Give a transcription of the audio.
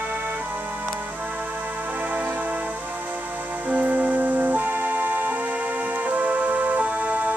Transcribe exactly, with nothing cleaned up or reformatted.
(no speech)